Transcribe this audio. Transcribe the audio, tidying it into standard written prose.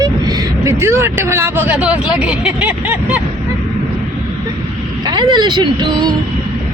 भीतीच वाटते मला अपघात बसला की. काय झालं शिंटू?